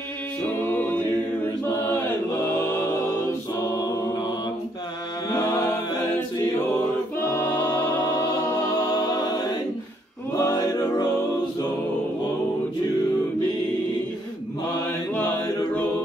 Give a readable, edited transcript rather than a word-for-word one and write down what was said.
So here is my love song, not fancy or fine. Lida Rose, oh, won't you be mine? Lida Rose.